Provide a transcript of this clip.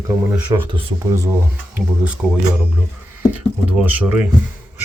Яка в мене шахта суперзола, обов'язково я роблю в два шари.